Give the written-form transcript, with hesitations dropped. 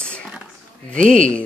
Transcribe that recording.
These.